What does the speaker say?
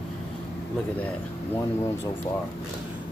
Look at that. One room so far.